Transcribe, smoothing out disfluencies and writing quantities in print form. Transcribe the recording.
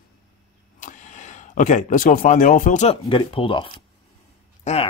Okay, let's go and find the oil filter and get it pulled off.